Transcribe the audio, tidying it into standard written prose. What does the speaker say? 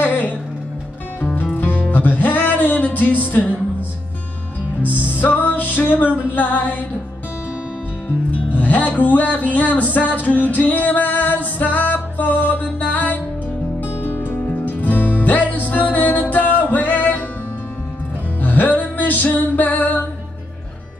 Up ahead in the distance, I saw a shimmering light. My head grew heavy and my sights grew dim. I had to stop for the night. There you stood in the doorway, I heard a mission bell.